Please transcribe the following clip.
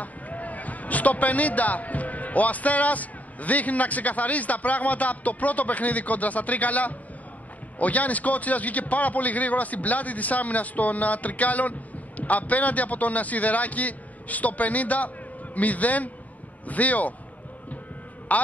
Στο 50 ο Αστέρας δείχνει να ξεκαθαρίζει τα πράγματα από το πρώτο παιχνίδι κόντρα στα Τρίκαλα. Ο Γιάννης Κότσιρας βγήκε πάρα πολύ γρήγορα στην πλάτη της άμυνας των Τρικάλων απέναντι από τον Σιδεράκη στο 50, 0-2.